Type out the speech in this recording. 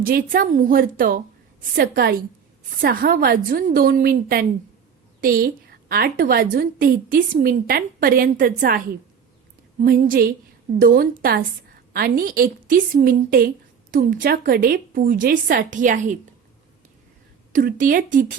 पूजेचा मुहूर्त सकाळी 6 वाजून 2 मिनिटां ते 8 वाजून 33 मिनिटांपर्यंतचा आहे. म्हणजे 2 तास आणि 31 मिनिटे तुमच्याकडे पूजेसाठी आहेत. तृतीय तिथी.